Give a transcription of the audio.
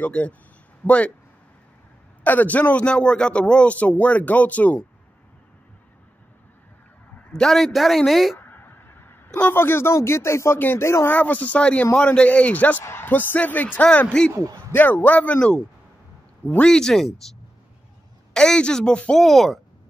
Okay. But at the Generals Network got the roles to where to go to. That ain't it. Motherfuckers don't get they fucking, they don't have a society in modern day age. That's Pacific time people. Their revenue, regions, ages before.